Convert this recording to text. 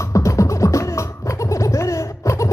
(no speech)